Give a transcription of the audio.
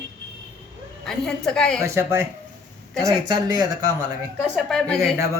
आणि ह्यांचं काय आहे? कशा पाय? चला, चाललोय आता कामाला मी. कशा पाय? म्हणजे? ठीक आहे, डबा.